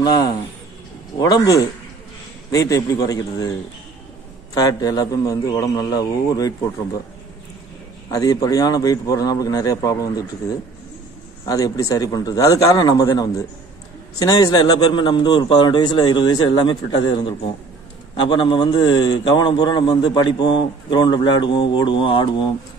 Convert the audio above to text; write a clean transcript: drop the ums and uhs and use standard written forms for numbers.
உடம்பு வெயிட்டை எப்படி குறைக்கிறது, ஃபேட் எல்லாத்தையுமே வந்து உடம்பு நல்லா ஒவ்வொரு வெயிட் போட்டுரும்ப அதிகப்படியான வெயிட் போடுறதுனால நம்மளுக்கு நிறைய ப்ராப்ளம் வந்துகிட்டு இருக்குது. அதை எப்படி சரி பண்ணுறது? அது காரணம் நம்ம தானே. வந்து சின்ன வயசில் எல்லா பேருமே நம்ம வந்து ஒரு 18 வயசில் 20 வயசுல எல்லாமே ஃபிட்டாக தான் இருந்திருப்போம். அப்போ நம்ம வந்து கவனம் பூரா நம்ம வந்து படிப்போம், கிரவுண்டில் விளையாடுவோம், ஓடுவோம், ஆடுவோம்.